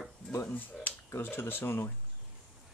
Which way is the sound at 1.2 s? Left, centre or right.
Left.